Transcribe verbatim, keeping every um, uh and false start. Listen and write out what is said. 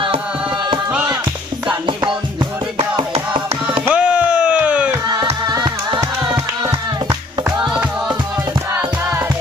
জানি বন্ধুর দয়া। হে! ও মোর কালা।